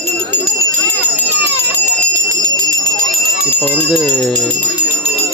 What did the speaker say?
இப்போ வந்து.